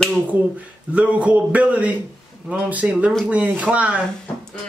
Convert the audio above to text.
Lyrical ability. You know what I'm saying? Lyrically inclined.